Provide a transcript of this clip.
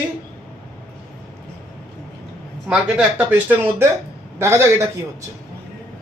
মার্কেটে একটা পেস্টের মধ্যে দেখা যাক এটা কি হচ্ছে।